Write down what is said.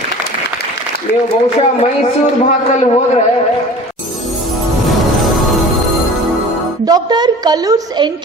ನೀವು ಬಹುಶಃ ಮೈಸೂರು ಭಾಗದಲ್ಲಿ ಹೋದ್ರೆ ಡಾಕ್ಟರ್ ಕಲ್ಲೂರ್ಸ್ ಎನ್.